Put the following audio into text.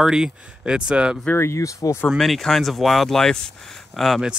Hardy. It's very useful for many kinds of wildlife. It's